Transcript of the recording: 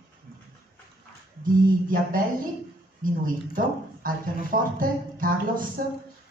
Di Diabelli, Minuetto, al pianoforte Carlos.